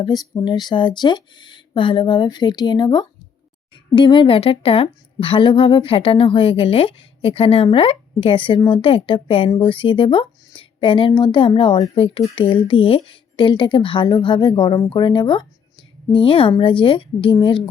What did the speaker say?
স্পুনের সাহায্যে ভালোভাবে ফেটিয়ে নেব। ডিমের ব্যাটারটা ভালোভাবে ফেটানো হয়ে গেলে এখানে আমরা গ্যাসের মধ্যে একটা প্যান বসিয়ে দেব। প্যানের মধ্যে আমরা অল্প একটু তেল দিয়ে তেলটাকে ভালোভাবে গরম করে নেব। নিয়ে আমরা যে ডিমের